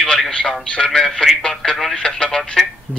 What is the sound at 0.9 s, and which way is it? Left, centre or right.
Speech, centre.